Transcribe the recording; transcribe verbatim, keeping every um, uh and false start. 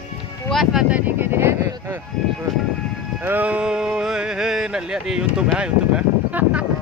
Puas lah tadi ke dia. Eh, eh, eh. Oh, eh, nak lihat di YouTube ya, YouTube ya.